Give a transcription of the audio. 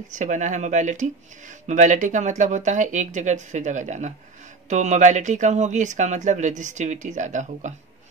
से बना है मोबाइलिटी। मोबाइलिटी का मतलब होता है एक जगह दूसरी जगह जाना, तो मोबाइलिटी कम होगी, इसका मतलब रेजिस्टिविटी ज़्यादा होगा।